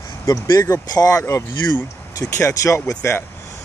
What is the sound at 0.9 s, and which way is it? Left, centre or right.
Speech, left.